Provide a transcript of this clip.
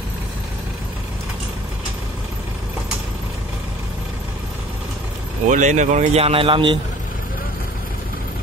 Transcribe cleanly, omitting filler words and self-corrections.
Ủa lên rồi còn cái gian này làm gì?